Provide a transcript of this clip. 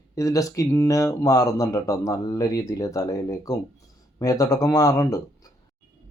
ഇതിന്റെ സ്കിന്ന് മാറുന്നുണ്ട് കേട്ടോ, നല്ല രീതിയിൽ തലയിലേക്കും മേത്തോട്ടൊക്കെ മാറുന്നുണ്ട്.